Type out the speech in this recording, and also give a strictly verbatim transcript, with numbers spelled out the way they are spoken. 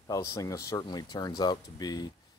Hälsinge certainly turns out to be.